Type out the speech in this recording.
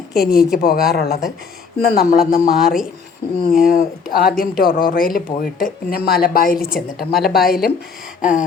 കെനിയയ്ക്ക് പോകാറുള്ളത്. ഇന്ന് നമ്മളൊന്ന് മാറി ആദ്യം ടൊറോറയിൽ പോയിട്ട് പിന്നെ മലബായിൽ ചെന്നിട്ട് മലബായിലും.